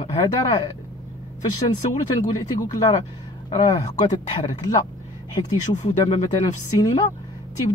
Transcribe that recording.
هذا راه فاش تنسولو تنقول، تيقول لك لا راه هكا تتحرك. لا، حيت تيشوفوا دابا مثلا في السينما.